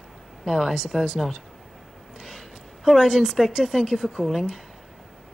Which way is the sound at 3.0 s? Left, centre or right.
Centre.